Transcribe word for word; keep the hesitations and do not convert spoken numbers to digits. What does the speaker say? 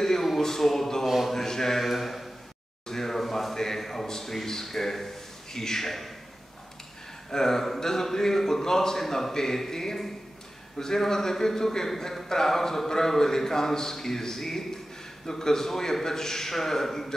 Usodo dežel oziroma te avstrijske hiše. Da so bili odnosi napeti, oziroma da je bil tukaj nek pravzaprav velikanski zid, dokazuje pač, da.